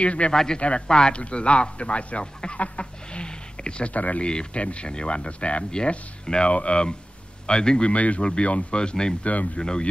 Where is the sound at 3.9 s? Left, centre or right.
Left.